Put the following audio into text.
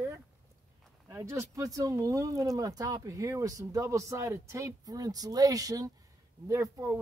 I just put some aluminum on top of here with some double-sided tape for insulation, and therefore.